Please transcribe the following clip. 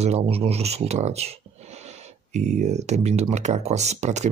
Alguns bons resultados e tem vindo a marcar quase praticamente.